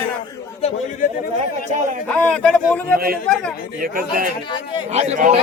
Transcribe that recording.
हा, त्याला बोलू देत नाही बरं का. एकच नाही.